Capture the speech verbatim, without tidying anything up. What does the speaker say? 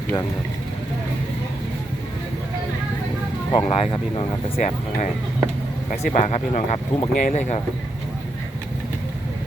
เครื่องครับ ของหลายครับพี่น้องครับแต่แซ่บข้างใน แปดสิบบาทครับพี่น้องครับถุงบักใหญ่เลยครับ